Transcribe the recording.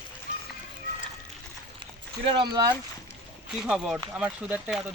কিরে রমজান, কি খবর? আমার সুদের টাকা তো।